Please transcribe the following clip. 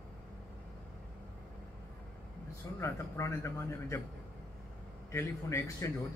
मैं सुन रहा था पुराने ज़माने में जब टेलीफोन एक्सचेंज होते।